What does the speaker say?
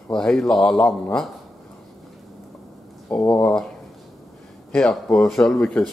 Fra hele landet. Og her på sjølve.